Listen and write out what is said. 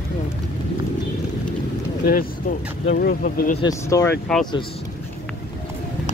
The roof of the historic houses.